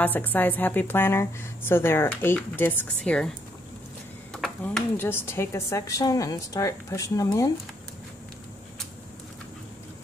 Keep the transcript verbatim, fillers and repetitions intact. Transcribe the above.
Classic size Happy Planner, so there are eight discs here. And just take a section and start pushing them in.